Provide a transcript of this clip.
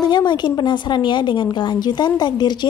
Tentunya makin penasaran ya dengan kelanjutan takdir.